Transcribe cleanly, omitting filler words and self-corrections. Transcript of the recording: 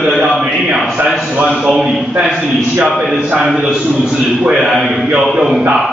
个要每秒30万公里，但是你需要背着下面这个数字，未来有用到。